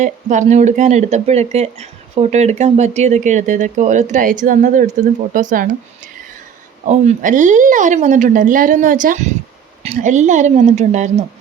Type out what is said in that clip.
പറഞ്ഞു കൊടുക്കാൻ എടുത്തപ്പോഴൊക്കെ ഫോട്ടോ എടുക്കാൻ പറ്റിയതൊക്കെ എടുത്തത്. ഇതൊക്കെ ഓരോരുത്തർ അയച്ചു തന്നതും എടുത്തതും ഫോട്ടോസാണ്. എല്ലാവരും വന്നിട്ടുണ്ട്. എല്ലാവരും എന്ന് വെച്ചാൽ എല്ലാവരും വന്നിട്ടുണ്ടായിരുന്നു.